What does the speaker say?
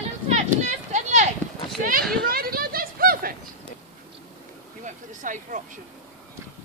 Little touch left and leg. See, you ride it like that's perfect. You went for the safer option.